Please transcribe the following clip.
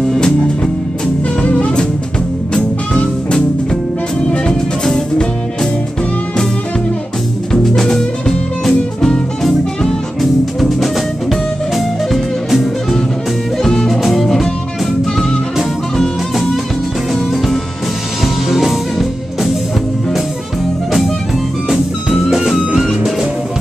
(no speech)